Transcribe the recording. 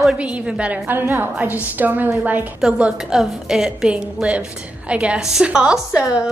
Would be even better. I don't know. I just don't really like the look of it being lived, I guess. Also,